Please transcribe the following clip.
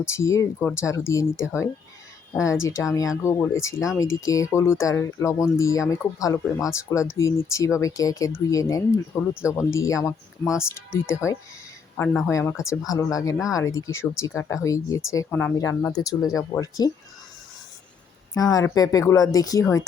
গুছিয়ে ঘর ঝাড়ু দিয়ে নিতে হয়, যেটা আমি আগেও বলেছিলাম। এদিকে হলুদ আর লবণ দিয়ে আমি খুব ভালো করে মাছগুলো ধুয়ে নিচ্ছি। এভাবে কে কে ধুয়ে নেন, হলুদ লবণ দিয়ে আমার মাছ ধুইতে হয়, আর না হয় আমার কাছে ভালো লাগে না। আর এদিকে সবজি কাটা হয়ে গিয়েছে, এখন আমি রান্নাতে চলে যাব আর কি। আর পেঁপেগুলো দেখি হয়তো।